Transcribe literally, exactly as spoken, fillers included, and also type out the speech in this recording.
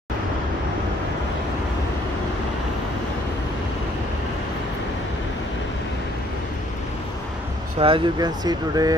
So as you can see today.